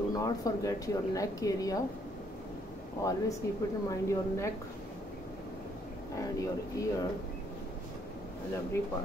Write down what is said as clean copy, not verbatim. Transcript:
Do not forget your neck area. Always keep it in mind your neck and your ear and every part.